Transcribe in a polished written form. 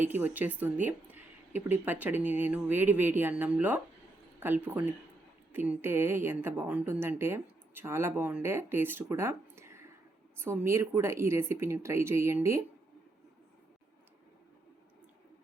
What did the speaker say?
పైకి వచ్చేస్తుంది. ఇప్పుడు ఈ పచ్చడిని నేను వేడి వేడి అన్నంలో కలుపుకొని తింటే ఎంత బాగుంటుందంటే చాలా బాగుండే టేస్ట్ కూడా. సో మీరు కూడా ఈ రెసిపీని ట్రై చేయండి.